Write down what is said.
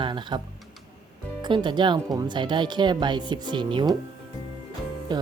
นะครับ เครื่องตัดหญ้าของผมใส่ได้แค่ใบ 14 นิ้ว